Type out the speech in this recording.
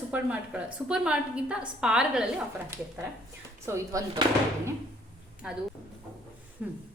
Super ಮಾರ್ಟ್ಗಿಂತ ಸ್ಪಾರ್ಗಳಲ್ಲಿ offer ಹಾಕಿರ್ತಾರೆ. So ಇದು ಒಂದು ತೊಗೊಂಡಿದ್ದೀನಿ ಅದು.